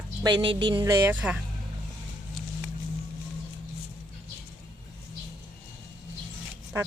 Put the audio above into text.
ไปในดินเลยอะค่ะ ปัก